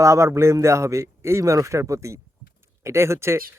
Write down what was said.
আবার ব্লেম দেওয়া হবে এই মানুষটার প্রতি। এটাই হচ্ছে।